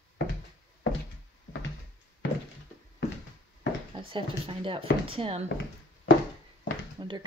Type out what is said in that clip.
I just have to find out from Tim. Wonder